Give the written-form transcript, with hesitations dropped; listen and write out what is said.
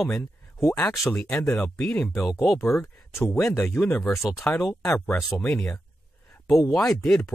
Strowman, who actually ended up beating Bill Goldberg to win the Universal title at WrestleMania. But why did